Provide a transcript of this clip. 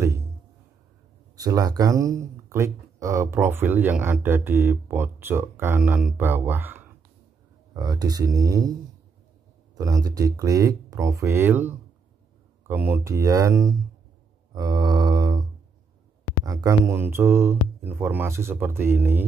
Silahkan klik profil yang ada di pojok kanan bawah di sini. Itu nanti diklik profil, kemudian akan muncul informasi seperti ini.